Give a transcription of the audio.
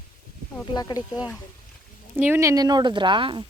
ಹೋಗ್ಲಾ ಕಡಿಕೆ. ನೀವು ನೆನ್ನೆ ನೋಡಿದ್ರಾ?